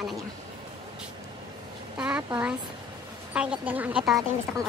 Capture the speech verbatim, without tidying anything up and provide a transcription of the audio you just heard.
Ano niya. Tapos, Target din yung ano. Ito, ito yung gusto kong.